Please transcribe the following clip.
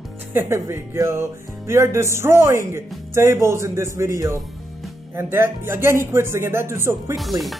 There we go. We are destroying tables in this video. And that, again, he quits again. That dude so quickly.